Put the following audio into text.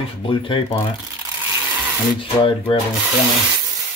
Piece of blue tape on it on each side, grabbing the corner.